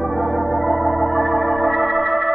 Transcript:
(no speech)